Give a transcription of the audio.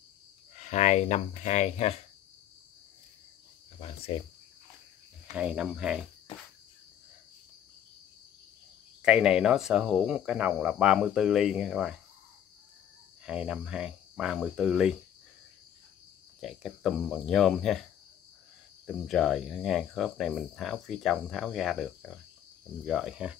252 ha. Các bạn xem 252. Cây này nó sở hữu một cái nòng là 34 ly nha các bạn. 252 34 ly. Chạy cái tùm bằng nhôm ha. Tùm rời ngang khớp này mình tháo phía trong tháo ra được các bạn. Tùm rời ha.